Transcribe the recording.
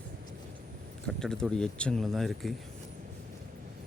கட்டடத்தோடைய எச்சங்களும் தான் இருக்குது.